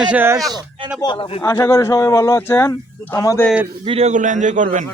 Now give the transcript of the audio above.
শেষ। আশা করি সবাই ভালো আছেন। আমাদের ভিডিওগুলো এনজয় করবেন।